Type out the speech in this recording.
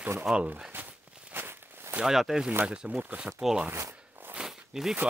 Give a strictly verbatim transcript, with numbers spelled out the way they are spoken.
Ton alle ja ajat ensimmäisessä mutkassa kolarin, niin vika.